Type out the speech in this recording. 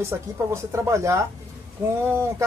Isso aqui para você trabalhar com